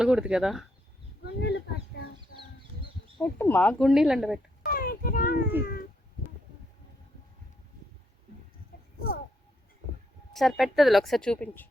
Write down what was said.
కూడదు కదా. పెట్టుమా, గుండీలు అంటే పెట్టు. సరే పెడుతుంది, ఒకసారి చూపించు.